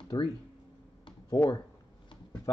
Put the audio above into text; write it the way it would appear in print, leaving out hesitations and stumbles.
3, 4,